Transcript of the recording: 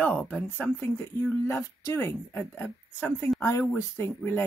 Job and something that you love doing, something I always think relates.